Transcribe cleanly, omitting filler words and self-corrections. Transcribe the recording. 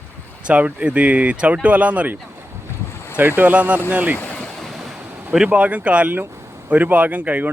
ഇത് ചവിട്ട് വല എന്നറിയും. ചവിട്ട് വല എന്ന് പറഞ്ഞാൽ ഒരു ഭാഗം കാലിനും ഒരു ഭാഗം കൈകൊണ്ട്.